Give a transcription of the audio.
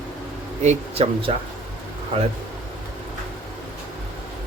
1 चमचा हळद.